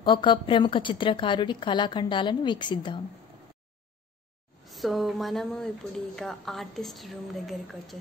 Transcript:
ఒక ప్రముఖ చిత్రకారుడి కళాఖండాలను వీక్షిద్దాం. సో మనము ఇప్పుడు ఇక ఆర్టిస్ట్ రూమ్ దగ్గరికి వచ్చేసాము.